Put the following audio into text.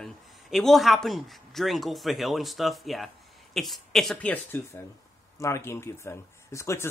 It will happen during Gopher Hill and stuff. Yeah, it's a PS2 thing, not a GameCube thing. This glitch is